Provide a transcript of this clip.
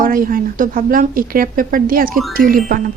করাই হয় না। তো ভাবলাম এই ক্র্যাপ পেপার দিয়ে আজকে টিউলিপ বানাবো।